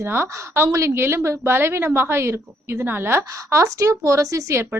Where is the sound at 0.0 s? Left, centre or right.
Right.